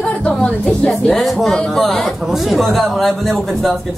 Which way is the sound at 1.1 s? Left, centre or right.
Centre.